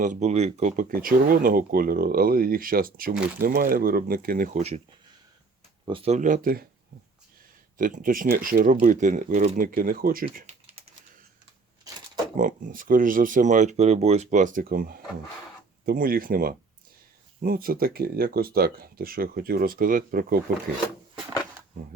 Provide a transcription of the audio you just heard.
Нас були колпаки червоного кольору, але їх зараз чомусь немає, виробники не хочуть поставляти. Точніше, робити виробники не хочуть. Скоріш за все, мають перебої з пластиком. От. Тому їх нема. Ну, це таке, якось так. Те, що я хотів розказати про ковпаки.